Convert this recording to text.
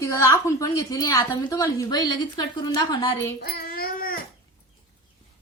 ती आखून पण घेतलेली आहे. आता मी तुम्हाला ही बाई लगेच कट करून दाखवणार आहे.